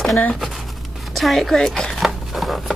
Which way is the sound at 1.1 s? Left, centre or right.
Centre.